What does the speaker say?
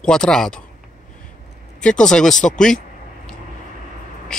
Quadrato. Che cos'è questo qui?